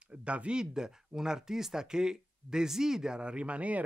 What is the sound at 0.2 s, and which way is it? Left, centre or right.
Speech, right.